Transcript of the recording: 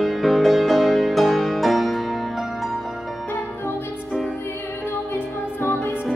And though it's clear, though it was always